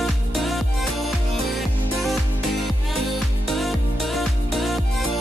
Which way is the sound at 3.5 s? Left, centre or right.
Centre.